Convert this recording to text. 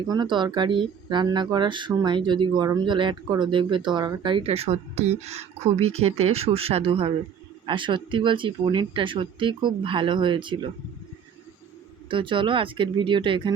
কোনো তরকারি রান্না করার সময় যদি গরম জল অ্যাড করো, দেখবে তরকারিটা সত্যি খুবই খেতে সুস্বাদু হবে। আর সত্যি বলছি, পনিরটা সত্যিই খুব ভালো হয়েছিল। তো চলো, আজকের ভিডিওটা এখানে।